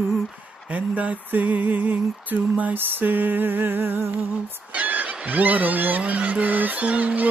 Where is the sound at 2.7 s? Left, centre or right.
Right.